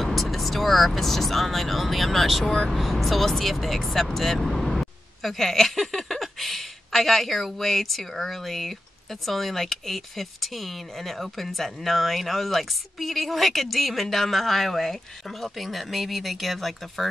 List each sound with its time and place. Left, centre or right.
0.0 s speech: centre
2.4 s speech: centre
2.7 s speech: centre